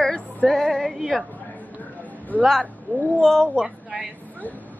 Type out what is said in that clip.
Mercy. Lord, whoa. Yes, guys.